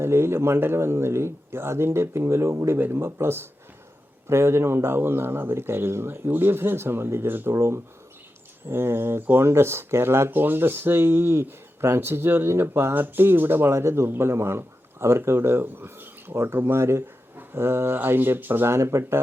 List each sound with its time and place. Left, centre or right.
0.0 s speech: right
7.5 s speech: right